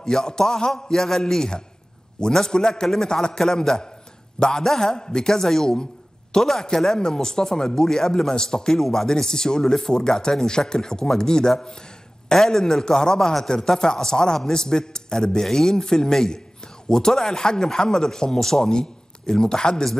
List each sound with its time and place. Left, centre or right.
0.0 s a man's voice: centre